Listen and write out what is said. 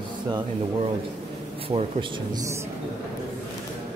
In the world for Christians.